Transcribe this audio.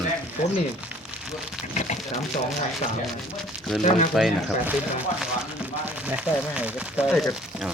ผมนี่ 32 33 เกลือโรยไปนะครับ 80 นะ ใส่มาให้ก็ ใช่ครับ